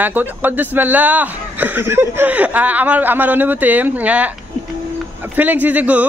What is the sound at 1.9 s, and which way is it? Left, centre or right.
Chuckle, right.